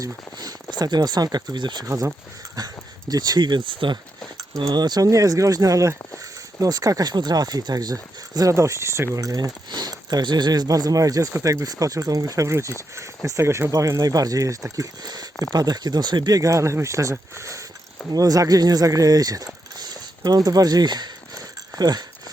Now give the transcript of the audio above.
Ostatnio na sankach tu widzę przychodzą dzieci, więc to no, znaczy on nie jest groźny, ale no skakać potrafi, także z radości szczególnie, nie? Także jeżeli jest bardzo małe dziecko, to jakby wskoczył, to mógłby przewrócić. Więc tego się obawiam najbardziej w takich wypadkach, kiedy on sobie biega, ale myślę, że no, zagryzie, nie zagryzie. No on to bardziej.